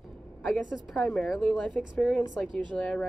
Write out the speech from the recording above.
I guess it's primarily life experience. Like, usually I write